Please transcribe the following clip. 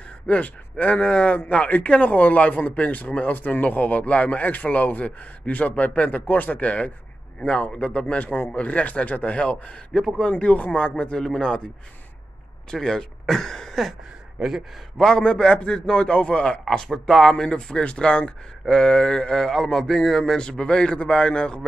Dus, en nou, ik ken nogal wat lui van de Pinkstergemeente, of er nogal wat lui. Mijn ex-verloofde, die zat bij Pentacosta-kerk. Nou, dat mens kwam rechtstreeks uit de hel. Die heeft ook een deal gemaakt met de Illuminati. Serieus. Weet je, waarom heb je dit nooit over aspartaam in de frisdrank, allemaal dingen, mensen bewegen te weinig.